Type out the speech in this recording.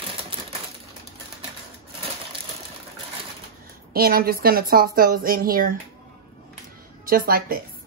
And I'm just gonna toss those in here just like this.